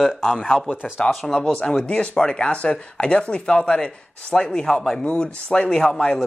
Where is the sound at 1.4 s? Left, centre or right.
Centre.